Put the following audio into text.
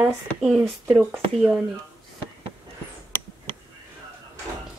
Las instrucciones.